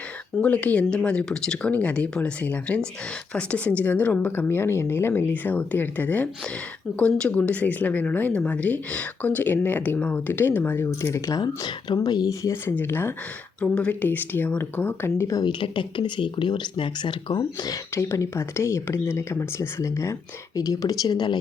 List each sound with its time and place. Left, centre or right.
0.4 s speech: left
4.3 s speech: left
11.0 s speech: left
11.3 s speech: left
12.3 s speech: left
12.6 s speech: left
13.6 s speech: centre
14.0 s speech: left
16.0 s speech: left
17.9 s speech: left
20.6 s speech: left